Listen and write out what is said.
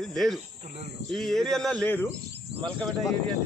లేదు, ఈ ఏరియా లేదు. మల్కపేట ఏరియా.